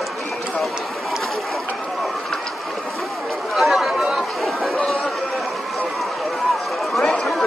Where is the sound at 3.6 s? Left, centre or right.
Centre.